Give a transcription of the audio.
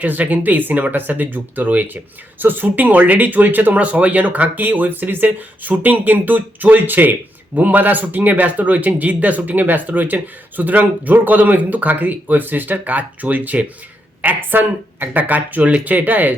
অ্যাক্ট্রেসরা কিন্তু এই সিনেমাটার সাথে যুক্ত রয়েছে। So shooting already চলছে, তোমরা সবাই জানো খাকি ওয়েব সিরিজের শুটিং কিন্তু চলছে। বুম্বাদা শুটিংয়ে ব্যস্ত রয়েছেন, জিদ্দা শুটিংয়ে ব্যস্ত রয়েছেন। সুতরাং জোর কদমে কিন্তু খাকি ওয়েব সিরিজটার কাজ চলছে। অ্যাকশান একটা কাজ চলছে এটা।